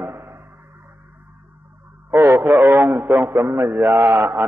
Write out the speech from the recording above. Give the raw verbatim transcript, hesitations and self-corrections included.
โอ้พระองค์ทรงสัมมยา